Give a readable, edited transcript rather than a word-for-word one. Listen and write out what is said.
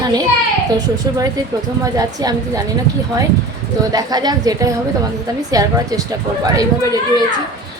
তো শ্বশুরবাড়িতে প্রথমবার যাচ্ছি, আমি তো জানি না কি হয়, তো দেখা যাক, যেটাই হবে তোমাদের সাথে আমি শেয়ার করার চেষ্টা করবো। আর এইভাবে রেডি হয়েছি।